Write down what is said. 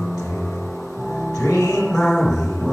To dream my way.